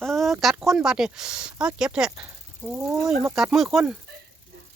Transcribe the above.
กัดคนบัดนี่ เก็บแท้ โอ้ย มากัดมือคน